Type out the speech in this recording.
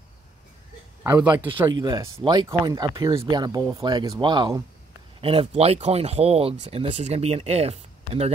I would like to show you this. Litecoin appears to be on a bull flag as well. And if Litecoin holds, and this is going to be an if, and they're